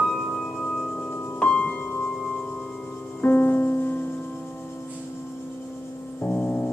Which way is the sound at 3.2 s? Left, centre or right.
Left.